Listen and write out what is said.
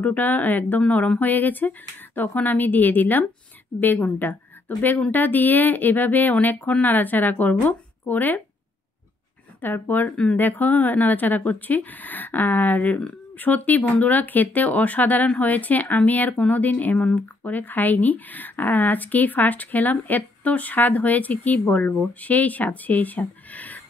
লাড্ডুটা একদম নরম হয়ে গেছে, তখন আমি দিয়ে দিলাম বেগুনটা। তো বেগুনটা দিয়ে এভাবে অনেকক্ষণ নাড়াচাড়া করব, করে তারপর দেখো নাড়াচাড়া করছি। আর সত্যি বন্ধুরা খেতে অসাধারণ হয়েছে। আমি আর কোনো দিন এমন করে খাইনি, আর আজকেই ফার্স্ট খেলাম। এত স্বাদ হয়েছে কি বলবো, সেই স্বাদ সেই স্বাদ।